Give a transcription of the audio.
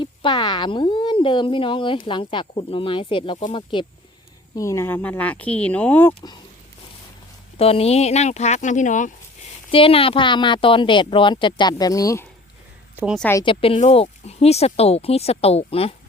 ที่ป่าเหมือนเดิมพี่น้องเอ้ยหลังจากขุดหน่อไม้เสร็จเราก็มาเก็บ นี่นะคะมะละขี้นก ตอนนี้นั่งพักนะพี่น้อง เจนาพามาตอนแดดร้อนจัดๆแบบนี้ สงสัยจะเป็นโรค heat stroke heat stroke นะ